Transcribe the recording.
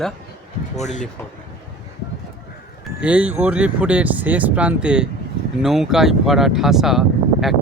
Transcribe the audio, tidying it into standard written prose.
ওরলি fort. এই ওরলি ফোর্টের শেষ প্রান্তে নৌকায় ভরা ঠাসা।